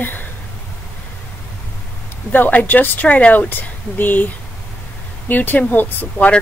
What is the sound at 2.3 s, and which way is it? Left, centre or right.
Speech, left.